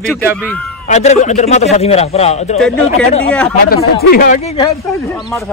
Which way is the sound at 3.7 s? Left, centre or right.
Left.